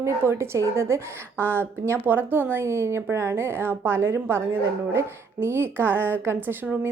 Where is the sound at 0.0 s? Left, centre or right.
Right.